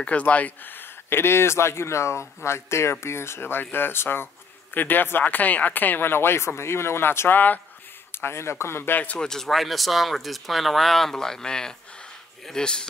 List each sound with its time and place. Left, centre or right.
0.0 s speech: left
8.2 s speech: left
9.2 s speech: centre